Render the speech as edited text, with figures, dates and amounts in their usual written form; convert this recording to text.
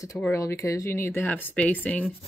Tutorial because you need to have spacing.